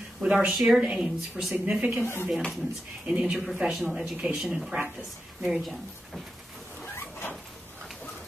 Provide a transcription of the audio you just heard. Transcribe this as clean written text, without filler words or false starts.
With our shared aims for significant advancements in interprofessional education and practice. Mary Jones.